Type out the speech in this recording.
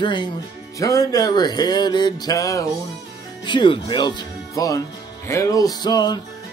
Dream turned every head in town. She was built and fun, handle son.